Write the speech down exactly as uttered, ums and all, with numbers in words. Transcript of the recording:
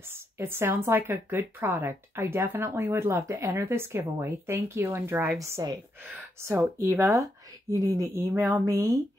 It sounds like a good product. I definitely would love to enter this giveaway. Thank you and drive safe. So Eva, you need to email me.